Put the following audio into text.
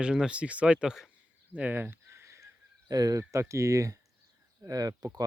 Майже на всіх сайтах так і показує.